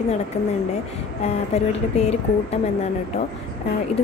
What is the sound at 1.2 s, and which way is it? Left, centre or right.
Speech, left.